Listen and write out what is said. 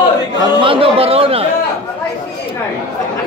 Armando Barona.